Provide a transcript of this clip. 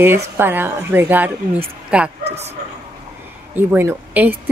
Es para regar mis cactus. Y bueno, este